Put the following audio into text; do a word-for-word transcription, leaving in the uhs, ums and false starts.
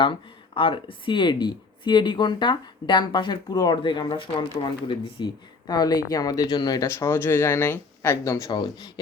আর CAD, CAD কোনটা? ডান পাশের পুরো অর্ধেক আমরা সমান প্রমাণ করে দিছি। তাহলে কি আমাদের জন্য এটা সহজ হয়ে যায় নাই? একদম সহজ।